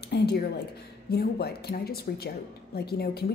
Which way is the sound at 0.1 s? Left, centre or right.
Left.